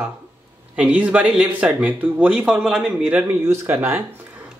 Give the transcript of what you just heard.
And इस बार left side में, तो वही फॉर्मूला हमें मिरर में यूज़ करना है।